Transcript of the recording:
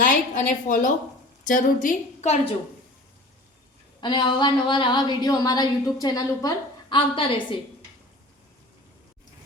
Like અને follow જરૂરથી કરજો અને અવારનવાર આવા વિડીયો અમારા યુટ્યુબ ચેનલ ઉપર આવતા રહેશે.